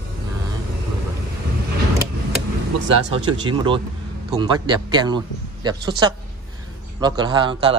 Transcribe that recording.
Đấy, mức giá 6,9 triệu một đôi. Thùng vách đẹp keng luôn, đẹp xuất sắc. Loa KLA.